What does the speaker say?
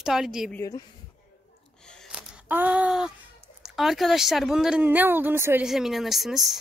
Şeftali diye biliyorum. Aa, arkadaşlar bunların ne olduğunu söylesem inanırsınız.